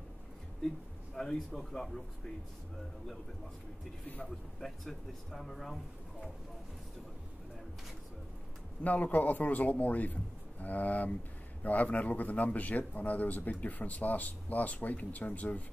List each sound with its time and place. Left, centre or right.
1.1 s speech: centre
4.6 s speech: centre
8.8 s speech: left